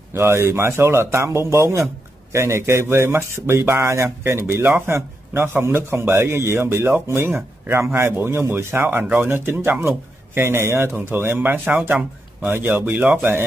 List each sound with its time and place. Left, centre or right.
0.1 s speech: right